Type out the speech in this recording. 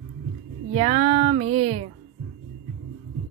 Yummy.